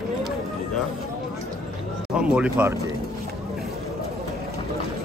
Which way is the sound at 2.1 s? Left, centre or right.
Centre.